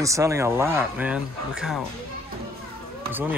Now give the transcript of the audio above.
Selling a lot, man. Look how there's only